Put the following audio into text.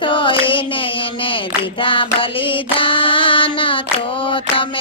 એને એને દીધા બલિદાન, તો તમે.